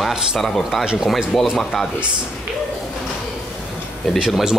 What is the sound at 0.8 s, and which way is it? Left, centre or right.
Speech, centre.